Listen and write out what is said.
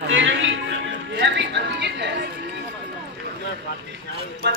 दे रही, यह भी अनुचित है।